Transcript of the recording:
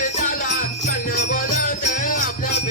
पित्याला कन्या बोलते आपल्या.